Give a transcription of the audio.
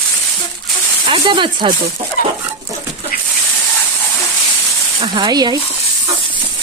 არ დამაცადო. აჰა, აი, აი.